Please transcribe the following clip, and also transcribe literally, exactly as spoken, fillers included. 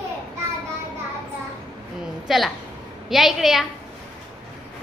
हम्म, चला या इकडे या.